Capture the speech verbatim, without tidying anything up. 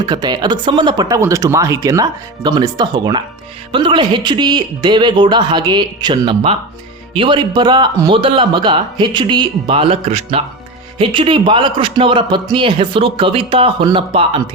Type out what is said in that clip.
ಕತೆ, ಅದಕ್ಕೆ ಸಂಬಂಧಪಟ್ಟ ಒಂದಷ್ಟು ಮಾಹಿತಿಯನ್ನ ಗಮನಿಸ್ತಾ ಹೋಗೋಣ. ಬಂಧುಗಳೇ, ಎಚ್ ಡಿ ದೇವೇಗೌಡ ಹಾಗೆ ಚೆನ್ನಮ್ಮ ಇವರಿಬ್ಬರ ಮೊದಲ ಮಗ H D Balakrishna. H D Balakrishna ಅವರ ಪತ್ನಿಯ ಹೆಸರು ಕವಿತಾ ಹೊನ್ನಪ್ಪ ಅಂತ.